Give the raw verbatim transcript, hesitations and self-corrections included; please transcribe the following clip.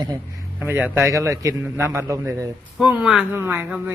ถ้าไม่อยากตายก็เลยกินน้ำอัดลมเลยเลย พุ่งมาทำไมก็ไม่